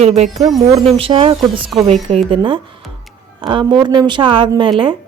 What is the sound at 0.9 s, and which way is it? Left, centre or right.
Speech, right.